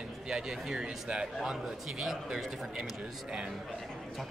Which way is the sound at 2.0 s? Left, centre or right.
Centre.